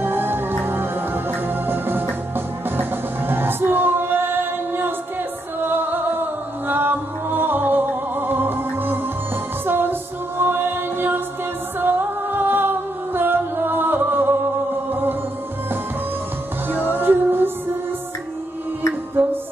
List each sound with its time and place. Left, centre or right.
0.0 s music: right
16.6 s music: right